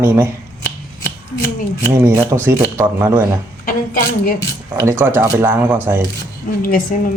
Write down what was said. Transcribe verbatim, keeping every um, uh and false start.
มีไหม ไม่มี ไม่มีแล้วต้องซื้อเป็ดตอนมาด้วยนะ อันนั้นกั้งเยอะ อันนี้ก็จะเอาไปล้างแล้วก็ใส่ อืมเดี๋ยวซื้อมา